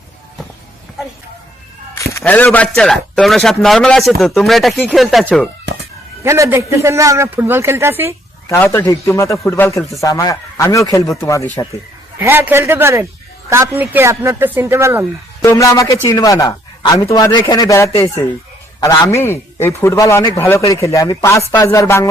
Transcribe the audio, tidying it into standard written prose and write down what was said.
Hello বাচ্চারা, তোমরা সব নর্মাল আছে তো? তোমরা এটা কি খেলতাছো? কেন দেখতেছেন না আমরা ফুটবল খেলতেছি? তাও তো ঠিক, তোমরা তো ফুটবল খেলতেছো, আমিও খেলবো তোমাদের সাথে। হ্যাঁ খেলতে পারেন। তা আপনি কে? আপনার তো চিনতে পারলাম না। তোমরা আমাকে চিনবা না, আমি তোমাদের এখানে বেড়াতে এসেছি। আর আমি এই ফুটবল অনেক ভালো করে খেলি, আমি পাঁচবার বাংলা।